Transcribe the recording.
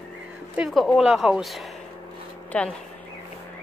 We've got all our holes done.